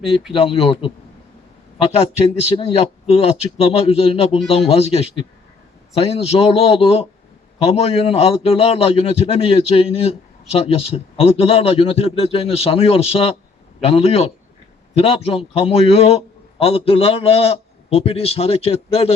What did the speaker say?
Planlıyorduk. Fakat kendisinin yaptığı açıklama üzerine bundan vazgeçtik. Sayın Zorluoğlu kamuoyunun algılarla yönetilebileceğini sanıyorsa yanılıyor. Trabzon kamuoyu algılarla, popülist hareketlerle